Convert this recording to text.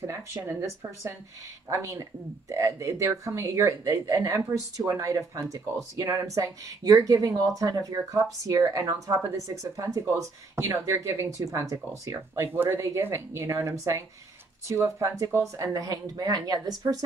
Connection. And this person, I mean, they're coming, you're an Empress to a Knight of Pentacles. You know what I'm saying? You're giving all 10 of your cups here, and on top of the Six of Pentacles, you know, they're giving two Pentacles here. Like, what are they giving? You know what I'm saying? Two of Pentacles and the Hanged Man. Yeah, this person